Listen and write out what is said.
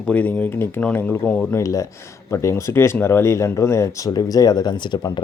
புரியுது, இங்கே வரைக்கும் நிற்கணும்னு எங்களுக்கும் ஒன்றும் இல்லை, பட் எங்கள் சுச்சுவேஷன் வேறு வழி இல்லைன்றது சொல்லி விஜய் அதை கன்சிடர் பண்ணுறாரு.